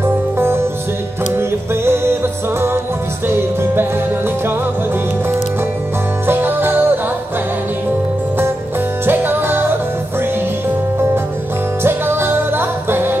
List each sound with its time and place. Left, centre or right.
0.0 s music: right
3.3 s music: right
6.2 s music: right
9.0 s music: right
11.8 s music: right